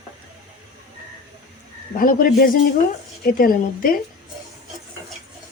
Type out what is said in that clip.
ভালো করে ভেজে নিব এই তেলের মধ্যে।